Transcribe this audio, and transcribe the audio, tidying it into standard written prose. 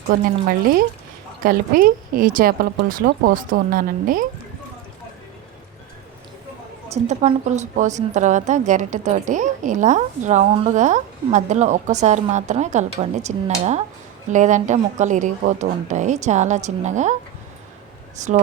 నేను మళ్ళీ కలిపి ఈ చేపల పులుసులో పోస్తూ ఉన్నానండి. చింతపండు పులుసు పోసిన తర్వాత గరిటెతోటి ఇలా రౌండ్గా మధ్యలో ఒక్కసారి మాత్రమే కలపండి చిన్నగా, లేదంటే ముక్కలు ఇరిగిపోతూ ఉంటాయి. చాలా చిన్నగా స్లో.